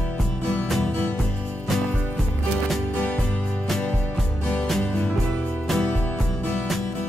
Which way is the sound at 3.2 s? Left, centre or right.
Centre.